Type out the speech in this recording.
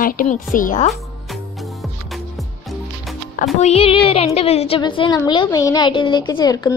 നന്നായിട്ട് മിക്സ് ചെയ്യുക. അപ്പോൾ ഈ ഒരു രണ്ട് വെജിറ്റബിൾസ് നമ്മൾ മെയിനായിട്ട് ഇതിലേക്ക് ചേർക്കുന്നു.